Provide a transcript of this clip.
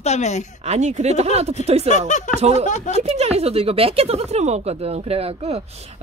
다음에. 아니, 그래도 하나 더 붙어 있으라고. 저 캠핑장에서도 이거 몇 개 떨어뜨려 먹었거든. 그래갖고.